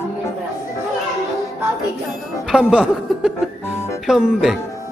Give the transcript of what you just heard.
판박이잖아. 판박. 편백.